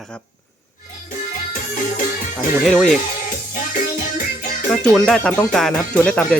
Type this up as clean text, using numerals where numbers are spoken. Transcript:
นะครับ หมุนให้ดูอีก ก็จูนได้ตามต้องการนะครับ จูนได้ตามใจ